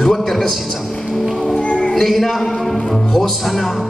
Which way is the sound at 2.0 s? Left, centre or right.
Centre.